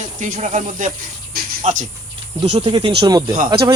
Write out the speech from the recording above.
300 টাকার মধ্যে আছে। 200 থেকে 300-র মধ্যে। হ্যাঁ। আচ্ছা ভাই।